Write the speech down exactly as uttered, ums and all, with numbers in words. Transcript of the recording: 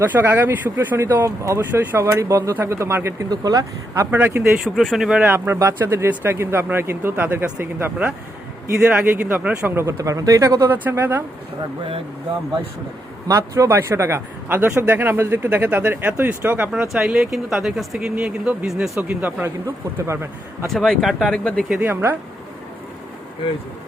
দর্শক, আগামী শুক্র শনি তো অবশ্যই সবারই বন্ধ থাকবে, তো মার্কেট কিন্তু খোলা। আপনারা কিন্তু এই শুক্র শনিবারে আপনার বাচ্চাদের ড্রেসটা কিন্তু আপনারা কিন্তু তাদের কাছ থেকে কিন্তু আপনারা ঈদের আগে কিন্তু আপনারা সংগ্রহ করতে পারবেন। তো এটা কত যাচ্ছেন ভাই দাম? রাখবো একদম বাইশশো টাকা। মাত্র বাইশশো টাকা। আর দর্শক দেখেন, আমরা যদি একটু দেখেন তাদের এত স্টক, আপনারা চাইলে কিন্তু তাদের কাছ থেকে নিয়ে কিন্তু বিজনেসও কিন্তু আপনারা কিন্তু করতে পারবেন। আচ্ছা ভাই, কার্ডটা আরেকবার দেখিয়ে দিই আমরা। এই যে।